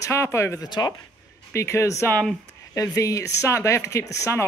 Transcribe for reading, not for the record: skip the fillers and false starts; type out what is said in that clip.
Tarp over the top because the sun, they have to keep the sun